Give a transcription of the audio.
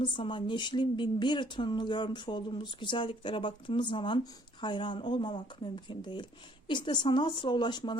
Zaman yeşilin bin bir tonunu görmüş olduğumuz güzelliklere baktığımız zaman hayran olmamak mümkün değil. İşte sanatla ulaşmanın.